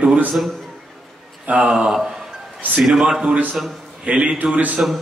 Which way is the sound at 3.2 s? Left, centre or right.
Right.